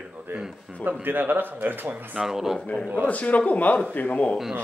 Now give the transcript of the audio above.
るので、多分出ながら考えると思います。なるほど。だから集落を回るっていうのも、